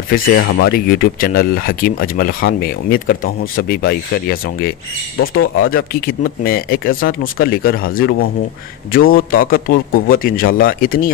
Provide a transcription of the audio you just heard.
फिर से हमारे YouTube channel हकीम अजमल ख़ान में। उम्मीद करता हूँ सभी भाई खैरियत होंगे। दोस्तों, आज आपकी खिदमत में एक ऐसा नुस्खा लेकर हाजिर हुआ हूँ जो ताकत और क़ुव्वत इंशाअल्लाह इतनी।